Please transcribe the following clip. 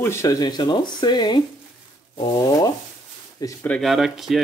Puxa, gente, eu não sei, hein? Ó, eles pregaram aqui.